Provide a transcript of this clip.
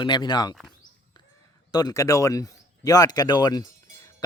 บิ่งแน่พี่น้อง ต้นกระโดน ยอดกระโดน